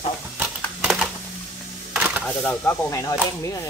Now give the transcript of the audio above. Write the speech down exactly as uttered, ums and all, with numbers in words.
À, từ từ có con này nó hơi chét miếng.